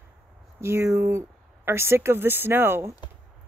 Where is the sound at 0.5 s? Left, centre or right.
Right.